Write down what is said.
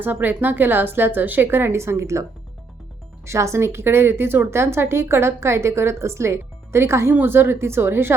प्रयत्न केला असल्याचं शेखर यांनी सांगितलं. शासन एकीकडे रेती चोरट्यांसाठी कडक कायदे करत असले तरी काही मुजोर रेतीचोर हे.